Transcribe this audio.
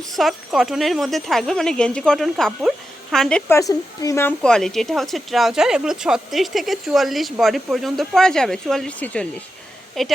Soft কটনের মধ্যে থাকবে, মানে গেঞ্জি কটন কাপড়, 100% প্রিমিয়াম কোয়ালিটি। এটা হচ্ছে ট্রাউজার, এগুলো 36 থেকে 44 বডি পর্যন্ত পরা যাবে, 44-46। এটা।